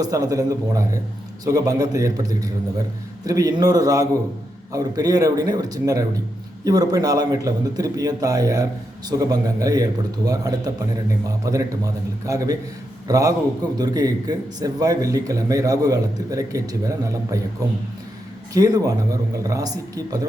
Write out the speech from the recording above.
சுகஸ்தானத்திலேருந்து போனார், சுகபங்கத்தை ஏற்படுத்திக்கிட்டு இருந்தவர். திருப்பி இன்னொரு ராகு, அவர் பெரிய ரவுடின்னு ஒரு சின்ன ரவுடி, இவர் போய் 4ஆம் வீட்டில் வந்து திருப்பியும் தாயார் சுகபங்கங்களை ஏற்படுத்துவார் அடுத்த 18 மாதங்களுக்கு. ஆகவே ராகுவுக்கு துர்கைக்கு செவ்வாய் வெள்ளிக்கிழமை ராகு காலத்தில் விளக்கேற்றி வர நலம் பயக்கும். கேதுவானவர் உங்கள் ராசிக்கு